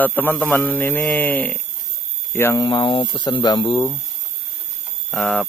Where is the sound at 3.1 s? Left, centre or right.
Left.